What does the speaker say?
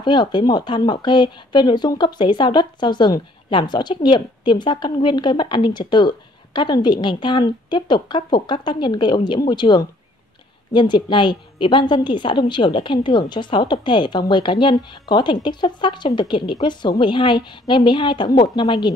Phối hợp với mỏ than Mạo Khê về nội dung cấp giấy giao đất, giao rừng, làm rõ trách nhiệm, tìm ra căn nguyên gây mất an ninh trật tự. Các đơn vị ngành than tiếp tục khắc phục các tác nhân gây ô nhiễm môi trường. Nhân dịp này, Ủy ban nhân dân thị xã Đông Triều đã khen thưởng cho 6 tập thể và 10 cá nhân có thành tích xuất sắc trong thực hiện nghị quyết số 12 ngày 12 tháng 1 năm.